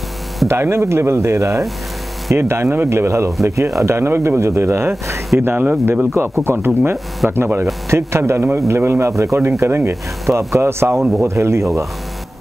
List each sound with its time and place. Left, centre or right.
0.5 s speech: right
5.4 s speech: right